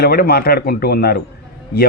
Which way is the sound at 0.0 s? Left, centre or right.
Left.